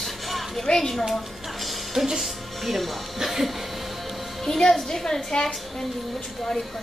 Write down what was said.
The original. Don't just beat him up. He does different attacks depending which body part.